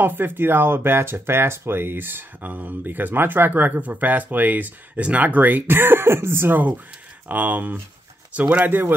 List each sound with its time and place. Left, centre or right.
0.0 s speech: right